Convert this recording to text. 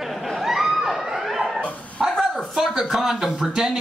I'd rather fuck a condom pretending.